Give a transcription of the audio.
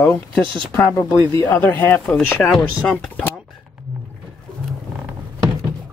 This is probably the other half of the shower sump pump.